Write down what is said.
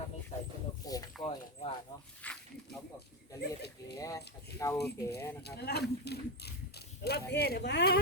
ไม่ใส่เซลโคมก็อย่างว่าเนาะ เขาก็จะเรียกเป็นแผลอาจจะเกาแผลนะครับ รับเทศเดี๋ยวว่า